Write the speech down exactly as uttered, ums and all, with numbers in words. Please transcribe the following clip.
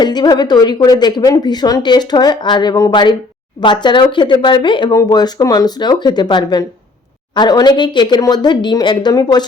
হেলদিভাবে তৈরি করে দেখবেন, ভীষণ টেস্ট হয় আর এবং বাড়ির বাচ্চারাও খেতে পারবে এবং বয়স্ক মানুষরাও খেতে পারবেন। আর অনেকেই কেকের মধ্যে ডিম একদমই পছন্দ।